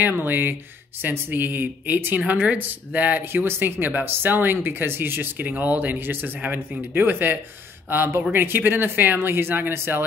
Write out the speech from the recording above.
Family since the 1800s that he was thinking about selling because he's just getting old and he just doesn't have anything to do with it. But we're going to keep it in the family. He's not going to sell